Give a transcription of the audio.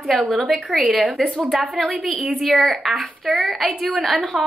To get a little bit creative. This will definitely be easier after I do an unhaul.